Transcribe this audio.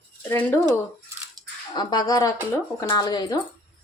2 బగారాకులు ఒక 4-5.